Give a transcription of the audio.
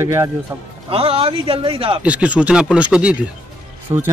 गया जो सब। हाँ, आग ही जल रही था। इसकी सूचना पुलिस को दी थी? सूचना।